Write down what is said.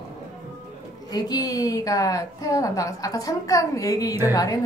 아기가 태어난다. 아까 잠깐 애기 이름 말했는데.